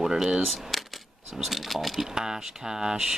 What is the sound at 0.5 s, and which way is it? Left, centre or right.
Speech, centre.